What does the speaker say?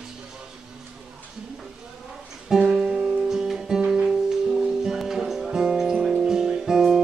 (no speech)